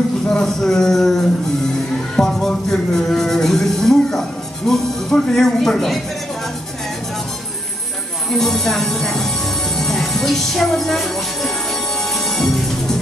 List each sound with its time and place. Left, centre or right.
0.3 s speech: centre
2.1 s a sound: centre
8.3 s speech: centre
9.8 s music: centre
12.3 s music: centre